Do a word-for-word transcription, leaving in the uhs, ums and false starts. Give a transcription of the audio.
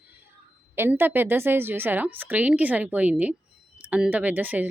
ఎంత పెద్ద సైజ్ చూసారా, స్క్రీన్కి సరిపోయింది, అంత పెద్ద సైజు.